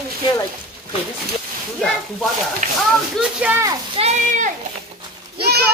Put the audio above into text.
Care like, okay, this is who's that? Who bought that? Oh, Gucci! Yeah.